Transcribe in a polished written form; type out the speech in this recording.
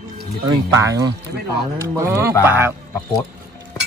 เอ้ย ปลาอยู่ ปลามันบ่ ปลา ปลากด